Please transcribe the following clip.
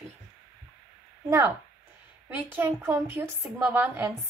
Now, we can compute sigma 1 and